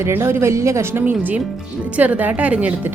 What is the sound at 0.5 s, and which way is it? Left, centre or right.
Speech, right.